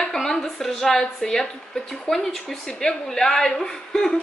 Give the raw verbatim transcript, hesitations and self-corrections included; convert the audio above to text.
Команда сражается, я тут потихонечку себе гуляю.